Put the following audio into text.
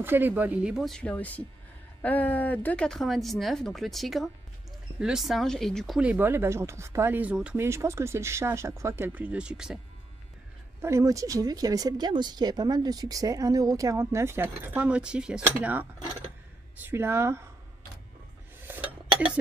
Donc il y a les bols, il est beau celui-là aussi. 2,99 €, donc le tigre, le singe, et du coup les bols, eh ben, je retrouve pas les autres. Mais je pense que c'est le chat à chaque fois qui a le plus de succès. Dans les motifs, j'ai vu qu'il y avait cette gamme aussi qui avait pas mal de succès. 1,49 €, il y a trois motifs, il y a celui-là, celui-là et